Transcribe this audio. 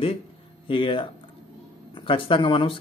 ఇక ఖచ్చితంగా మనం.